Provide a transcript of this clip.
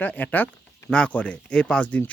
Attack না করে এই 5 দিন।